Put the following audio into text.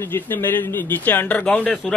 जितने मेरे नीचे अंडरग्राउंड है सूरत।